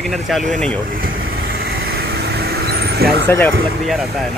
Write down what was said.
तो चालू ही नहीं होगी। ऐसा जगह प्लग दिया रहता है ना।